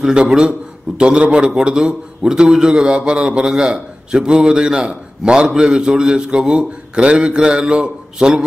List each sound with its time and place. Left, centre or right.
0.9 s a man's voice: centre